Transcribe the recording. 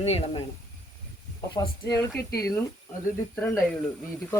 നീളം വേണം. അപ്പോൾ ഫസ്റ്റ് ഞങ്ങൾ കെട്ടിയിരുന്നു, അത് ഇത് ഇത്ര ഉണ്ടായുള്ളൂ, വീതി.